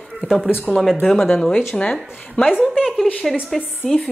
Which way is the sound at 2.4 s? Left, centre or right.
Left.